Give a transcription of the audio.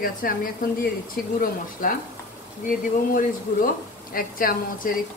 ঠিক আছে, আমি এখন দিয়ে দিচ্ছি গুঁড়ো মশলা। দিয়ে দিব মরিচ গুঁড়ো 1 চামচের।